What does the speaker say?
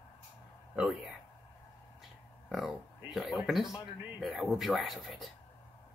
Oh yeah. Oh, should I open this? Yeah, I'll whoop your ass with it.